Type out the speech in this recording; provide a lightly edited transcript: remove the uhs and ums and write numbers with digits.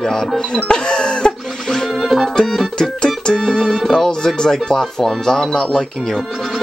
God. Oh, zigzag platforms, I'm not liking you.